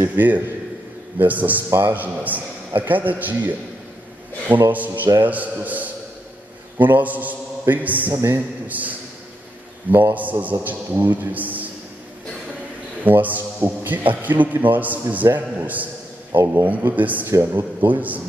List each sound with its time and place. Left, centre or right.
0.0 s a man's voice: right
4.5 s a man's voice: right
8.1 s a man's voice: right
8.6 s a man's voice: right
13.0 s a man's voice: right
16.3 s a man's voice: right
16.6 s a man's voice: right